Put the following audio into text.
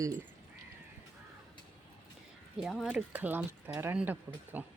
யாருக்கெல்லாம் பிரண்டை பிடிக்கும்?